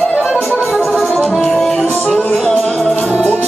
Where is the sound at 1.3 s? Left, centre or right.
Centre.